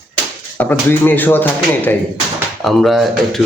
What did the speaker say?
আপনার দুই মেয়ে সহ থাকেন, এটাই আমরা একটু।